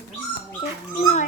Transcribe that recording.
เจ็บหน่อย